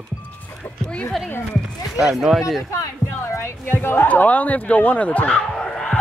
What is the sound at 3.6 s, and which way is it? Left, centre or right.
Speech, left.